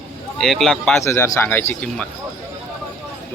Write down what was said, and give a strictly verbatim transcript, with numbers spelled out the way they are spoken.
एक लाख पाच हजार सांगायची किंमत.